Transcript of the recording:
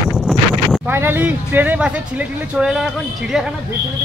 Finally ট্রেনে বাসে ছিলে টিলে চলে এলাম এখন চিড়িয়াখানা। ভিড়।